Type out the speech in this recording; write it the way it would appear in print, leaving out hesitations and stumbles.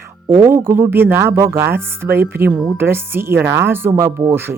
О глубина богатства и премудрости и разума Божия!